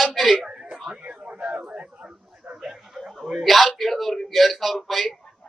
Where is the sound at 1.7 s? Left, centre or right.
Right.